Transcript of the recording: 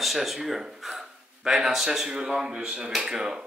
6 uur. Bijna 6 uur lang dus heb ik